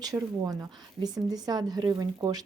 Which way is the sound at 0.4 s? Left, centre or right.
Centre.